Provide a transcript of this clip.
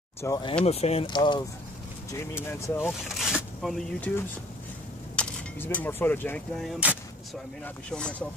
So I am a fan of Jamie Mantell on the YouTubes. He's a bit more photogenic than I am, so I may not be showing myself.